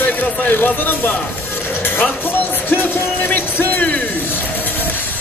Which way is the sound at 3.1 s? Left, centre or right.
Left.